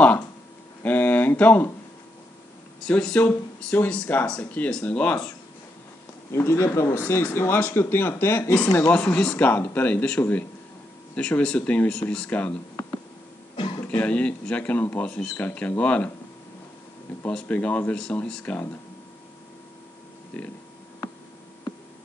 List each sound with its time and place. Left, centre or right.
0.8 s speech: left
2.9 s speech: centre
3.2 s speech: left
6.3 s speech: left
8.7 s speech: left
9.4 s speech: left
13.8 s speech: centre
17.3 s speech: centre